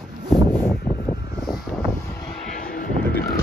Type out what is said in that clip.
Maybe.